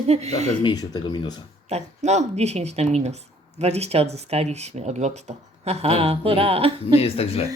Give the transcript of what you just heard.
Trochę zmniejszył tego minusa. Tak, no 10 na minus. 20 odzyskaliśmy od Lotto. Haha, hurra! Nie jest tak źle.